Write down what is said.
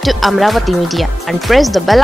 To Amravati Media and press the bell